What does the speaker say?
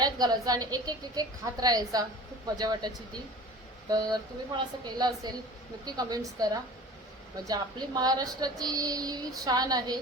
घालायचा आणि एक एक एक एक खात राहायचा. खूप मजा वाटायची ती. तर तुम्ही पण असं केलं असेल, नक्की कमेंट्स करा. म्हणजे आपली महाराष्ट्राची शान आहे.